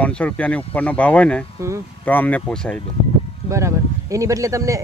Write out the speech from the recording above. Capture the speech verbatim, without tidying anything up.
ત્રણસો રૂપિયાની ઉપરનો ભાવ હોય ને હમ તો અમને પોસાય બે. બરાબર. એની બદલે તમને.